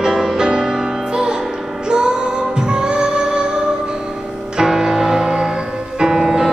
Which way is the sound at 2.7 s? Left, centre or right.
Right.